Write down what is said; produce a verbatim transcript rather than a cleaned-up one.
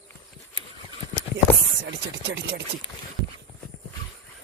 Yes, അടിച്ചടിച്ചടിച്ചടിച്ച്.